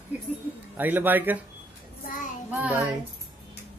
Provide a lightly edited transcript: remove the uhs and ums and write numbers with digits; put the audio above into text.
आईला बाय कर. Bye. Bye.